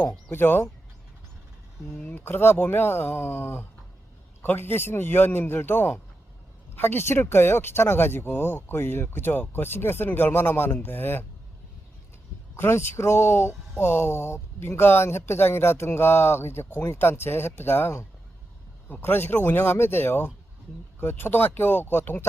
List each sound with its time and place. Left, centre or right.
0.1 s speech: left
2.1 s speech: left
12.5 s speech: left